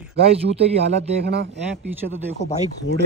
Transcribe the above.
Guys जूते की हालत देखना है, पीछे तो देखो भाई घोड़े।